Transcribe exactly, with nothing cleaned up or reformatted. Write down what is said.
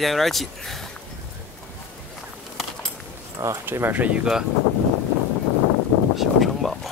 间有点紧。啊，这边是一个小城堡。